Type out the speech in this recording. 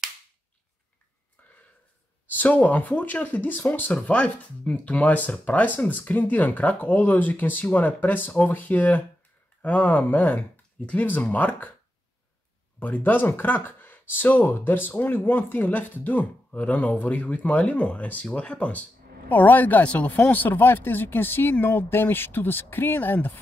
So unfortunately this phone survived to my surprise and the screen didn't crack, although as you can see when I press over here, ah man, it leaves a mark, but it doesn't crack. So there's only one thing left to do: run over it with my limo and see what happens. Alright guys, so the phone survived, as you can see, no damage to the screen and the